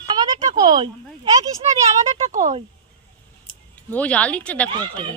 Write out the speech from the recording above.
আমাদেরটা কই? এ কৃষ্ণাদি, আমাদেরটা কই? বউ জাল দিচ্ছে দেখো থেকে।